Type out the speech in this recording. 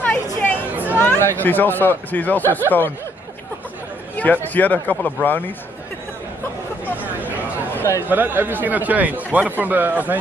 My chains, what? She's also stoned. She had a couple of brownies. But have you seen her chains? One from the Avengers.